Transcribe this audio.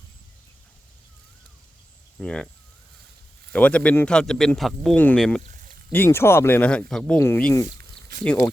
เนี่ย แต่ว่าถ้าจะเป็นผักบุ้งเนี่ยมันยิ่งชอบเลยนะฮะผักบุ้งยิ่งอก